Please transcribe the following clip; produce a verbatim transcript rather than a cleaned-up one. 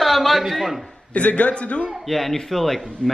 Is it good to do? Yeah, and you feel like